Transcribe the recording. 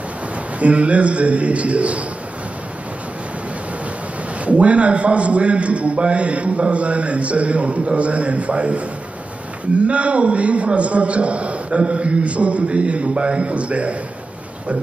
In less than 8 years. When I first went to Dubai in 2007 or 2005, none of the infrastructure that you saw today in Dubai was there. But